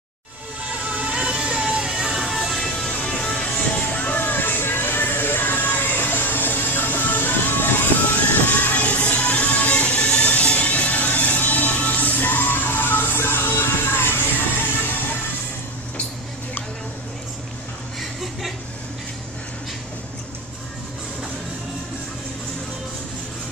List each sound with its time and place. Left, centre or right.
0.7 s music: right; by 2.7 s centre
2.9 s music: centre
4.2 s music: left
8.5 s music: left